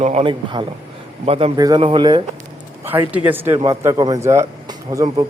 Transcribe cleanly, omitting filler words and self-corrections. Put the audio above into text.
অনেক ভালো। বাদাম ভেজানো হলে ফাইটিক অ্যাসিডের মাত্রা কমে, যা হজম।